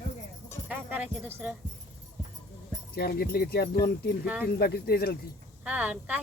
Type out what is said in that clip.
काय करायचे दुसरं? चार घेतले की चार, दोन, तीन, तीन, बाकी तेच राहते. हा, आणि काय?